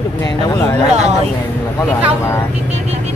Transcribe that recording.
Ngàn đâu có lời. 800 ngàn là có lời mà bà. Cái.